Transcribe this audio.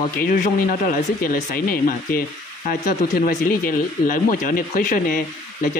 Qhov kev zoo zoo li no rau lawv xwb ces lawv xaiv nej mas ces txog tus thwm vais xis lij ces lawv muaj cov niag question ne, lawv cov.